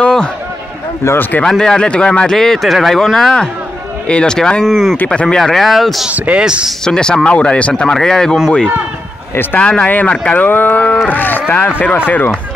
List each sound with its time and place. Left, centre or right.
0.0 s a sound: centre
1.4 s speech: centre
4.9 s speech: left
5.2 s a man's voice: centre
6.0 s speech: right
6.8 s speech: centre
9.3 s speech: left
9.6 s speech: centre